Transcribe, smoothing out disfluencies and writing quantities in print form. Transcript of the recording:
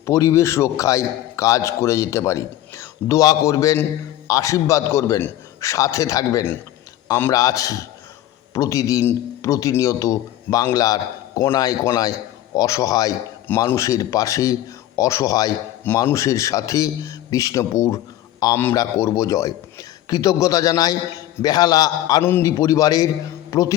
পরিবেশ রক্ষায় কাজ করে যেতে পারি। দোয়া করবেন, আশীর্বাদ করবেন, সাথে থাকবেন। আমরা আছি প্রতিদিন প্রতিনিয়ত বাংলার কোনায় কোনায় অসহায় মানুষের পাশে, অসহায় মানুষের সাথে। বিষ্ণুপুর আমরা করব জয়। কৃতজ্ঞতা জানাই বেহালা আনন্দী পরিবারের প্রতি।